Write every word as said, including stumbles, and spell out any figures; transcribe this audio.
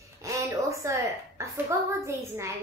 And also, I forgot what these names.